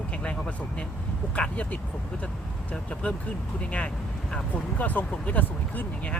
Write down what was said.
แข็งแรงมาผสมเนี่ยโอกาสที่จะติดผลก็จะเพิ่มขึ้นพูดง่ายๆผลก็ทรงผลก็จะสวยขึ้นอย่างเงี้ยฮะ